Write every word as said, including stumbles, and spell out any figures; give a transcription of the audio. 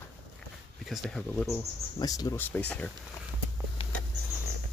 Because they have a little, nice little space here.